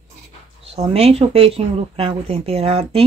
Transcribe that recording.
Somente o peitinho do frango temperado.